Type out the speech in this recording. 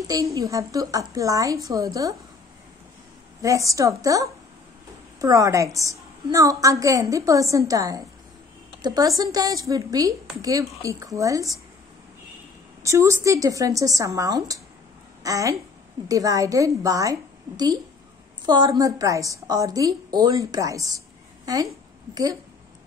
Thing you have to apply for the rest of the products. Now again the percentile. The percentage would be give equals, choose the differences amount and divided by the former price or the old price and give.